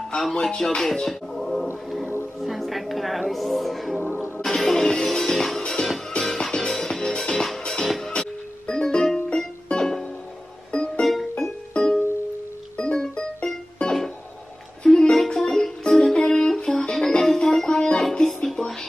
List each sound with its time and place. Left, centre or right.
0.1 s speech: centre
2.4 s music: centre; by 11.1 s left
11.1 s music: centre